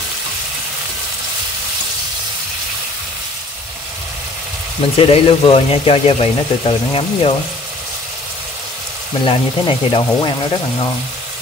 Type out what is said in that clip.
Mình sẽ để lửa vừa nha, cho gia vị nó từ từ nó ngấm vô. Mình làm như thế này thì đậu hũ ăn nó rất là ngon.